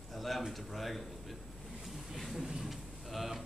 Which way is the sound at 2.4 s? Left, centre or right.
Centre.